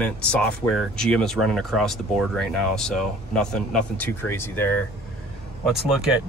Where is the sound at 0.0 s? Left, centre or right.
Centre.